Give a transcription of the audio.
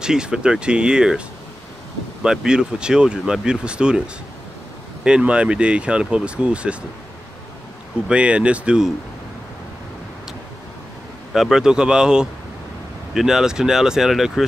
Teach for 13 years. My beautiful children, my beautiful students in Miami-Dade County Public School System who banned this dude. Alberto Carvalho, Yonelys Canales, Anna.